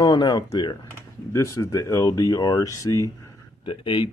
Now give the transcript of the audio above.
On out there. This is the LDRC, the